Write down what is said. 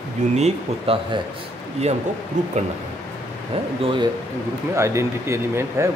Unique होता है, ये हमको प्रूव करना है। जो ग्रुप में आइडेंटिटी एलिमेंट है।